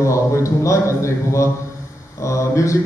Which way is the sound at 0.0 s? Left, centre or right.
Left.